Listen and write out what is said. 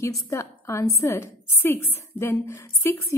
Gives the answer 6. Then 6.